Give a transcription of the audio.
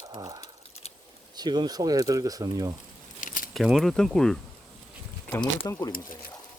지금 소개해드릴 것은요, 개머루 덩굴입니다.